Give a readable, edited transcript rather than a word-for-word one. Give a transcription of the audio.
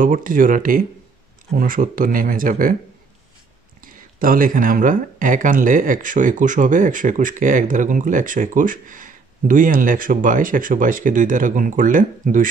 পরবর্তী জোড়াটি 69 নেমে যাবে। তাহলে এখানে আমরা 1 আনলে 121 হবে, 121কে 1 দ্বারা গুণ করলে 121, 2 আনলে 122, 122কে 2 দ্বারা গুণ করলে দুই।